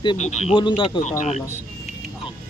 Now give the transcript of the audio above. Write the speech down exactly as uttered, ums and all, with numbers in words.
ते बोलून दाखवतं आम्हाला.